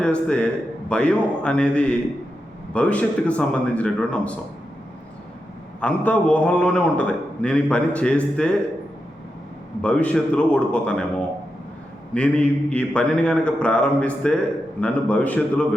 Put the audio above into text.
చేస్తే భయం అనేది భవిష్యత్తుకు సంబంధించినటువంటి అంశం. అంతా ఊహల్లోనే ఉంటుంది. నేను ఈ పని చేస్తే భవిష్యత్తులో ఓడిపోతానేమో, నేను ఈ పనిని కనుక ప్రారంభిస్తే నన్ను భవిష్యత్తులో.